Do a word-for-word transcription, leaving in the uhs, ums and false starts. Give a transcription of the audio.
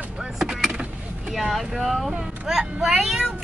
Was when Iago. Where, where are you?